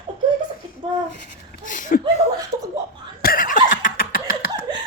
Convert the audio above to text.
Okay, kasakit ba? Ay, mawala to kagwapan.